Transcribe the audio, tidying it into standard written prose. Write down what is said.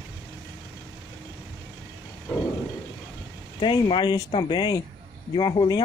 Tem imagens também de uma rolinha.